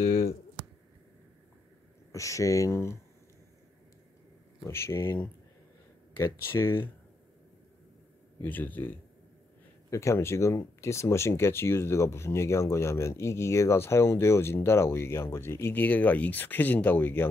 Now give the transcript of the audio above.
Machine gets used. 이렇게 하면 지금 this machine gets used가 무슨 얘기한 거냐면 이 기계가 사용되어진다라고 얘기한 거지. 이 기계가 익숙해진다고 얘기한.